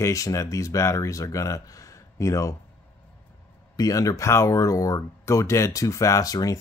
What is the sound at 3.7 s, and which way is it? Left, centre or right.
Speech, left.